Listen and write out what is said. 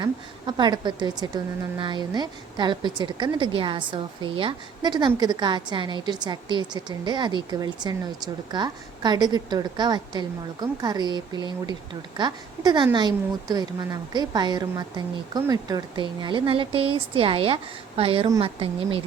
അപ്പോൾ അടുപ്പത്ത് വെച്ചിട്ടൊന്ന് നന്നായി ഒന്ന് തിളപ്പിച്ചെടുക്കുക. എന്നിട്ട് ഗ്യാസ് ഓഫ് ചെയ്യുക. എന്നിട്ട് നമുക്കിത് കാച്ചാനായിട്ടൊരു ചട്ടി വെച്ചിട്ടുണ്ട്. അതിലേക്ക് വെളിച്ചെണ്ണ ഒഴിച്ച് കൊടുക്കുക, കടുക് ഇട്ട് കൊടുക്കുക, വറ്റൽമുളകും കറിവേപ്പിലയും കൂടി ഇട്ട് കൊടുക്കുക. എന്നിട്ട് നന്നായി മൂത്ത് വരുമ്പോൾ നമുക്ക് പയറും മത്തങ്ങയ്ക്കും ഇട്ട് കൊടുത്തു കഴിഞ്ഞാൽ നല്ല ടേസ്റ്റിയായ പയറും മത്തങ്ങയും.